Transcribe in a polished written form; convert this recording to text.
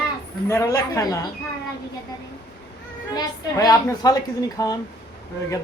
নেরোল্যাক খায় না। কি খাওয়ার লাগে গেদারে? ভাই, আপনার সালে কি জানি খান?